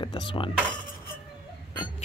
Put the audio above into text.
At this one.